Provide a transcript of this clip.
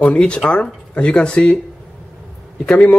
On each arm. As you can see, it can be